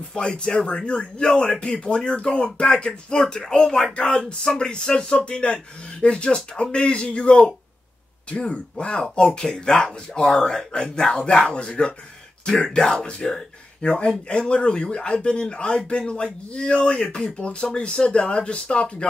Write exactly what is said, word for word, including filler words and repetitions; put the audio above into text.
Fights ever, and you're yelling at people and you're going back and forth, and oh my God, and somebody says something that is just amazing. You go, dude, wow, okay, that was all right, and now that was a good, dude, that was good. You know, and, and literally, I've been in, I've been like yelling at people, and somebody said that, and I've just stopped and gone,